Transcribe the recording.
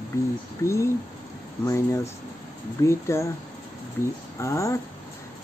BP minus beta BR.